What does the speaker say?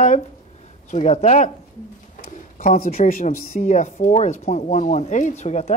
So we got that. Concentration of CF4 is 0.118, so we got that.